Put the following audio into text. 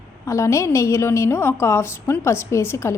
అలానే నెయ్యిలో నేను ఒక హాఫ్ స్పూన్ పసుపు వేసి కలిపి.